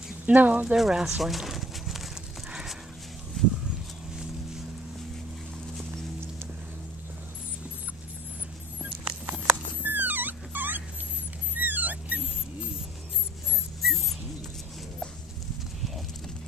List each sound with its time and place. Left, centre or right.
0.3 s speech: right
0.7 s speech: centre
3.4 s a sound: centre
9.8 s dog: right
13.8 s dog: centre